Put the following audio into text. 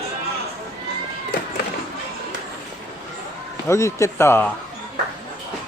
여기 있겠다.